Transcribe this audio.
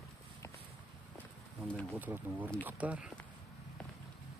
Мынандай отыратын орындықтар.